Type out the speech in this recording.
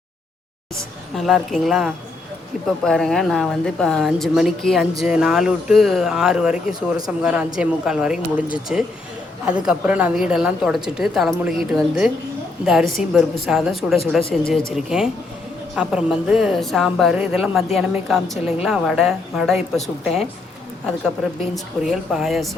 நல்லா இருக்கீங்களா? இப்போ பாருங்கள், நான் வந்து இப்போ 5 மணிக்கு 4 to 6 வரைக்கும் சூரசம்ஹாரம் 5:45 வரைக்கும் முடிஞ்சிச்சு. அதுக்கப்புறம் நான் வீடெல்லாம் தொடச்சிட்டு தலைமுழுகிட்டு வந்து இந்த அரிசியும் பருப்பு சாதம் சுட சுட செஞ்சு வச்சுருக்கேன். அப்புறம் வந்து சாம்பார் இதெல்லாம் மத்தியானமே காமிச்சு இல்லைங்களா. வடை இப்போ சுட்டேன். அதுக்கப்புறம் பீன்ஸ் பொரியல், பாயாசம்.